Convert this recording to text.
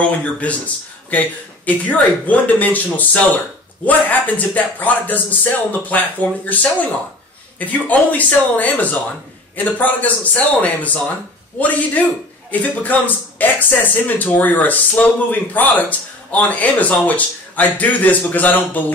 Growing your business. Okay, if you're a one-dimensional seller, what happens if that product doesn't sell on the platform that you're selling on? If you only sell on Amazon and the product doesn't sell on Amazon, what do you do? If it becomes excess inventory or a slow-moving product on Amazon, which I do this because I don't believe